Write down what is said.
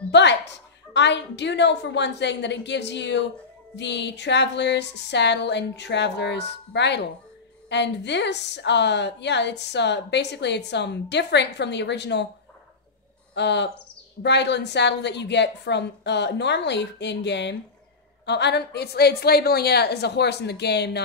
But I do know for one thing that it gives you the Traveler's Saddle and Traveler's Bridle. And this, yeah, it's basically it's different from the original bridle and saddle that you get from normally in-game. It's labeling it as a horse in the game,